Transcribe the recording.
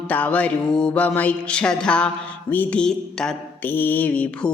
തവ രൂപമൈക്ഷത വിധി തത്തേ.